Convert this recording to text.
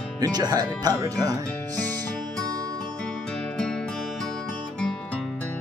Ninja Hattie Paradise.